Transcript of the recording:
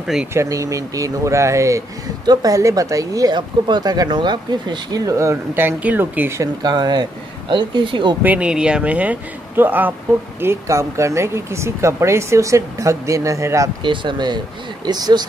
Temperature नहीं maintain हो रहा है। तो पहले बताइए, आपको पता करना होगा आपकी फ़िश की टैंक की लोकेशन कहाँ है। अगर किसी ओपन एरिया में है तो आपको एक काम करना है कि किसी कपड़े से उसे ढक देना है रात के समय, इससे।